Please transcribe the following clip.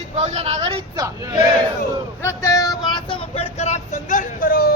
बहुजन आघाडीचा. श्रद्धेय बाळासाहेब आंबेडकर, आप संघर्ष करो.